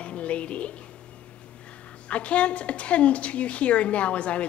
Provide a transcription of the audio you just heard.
Lady. I can't attend to you here and now as I would.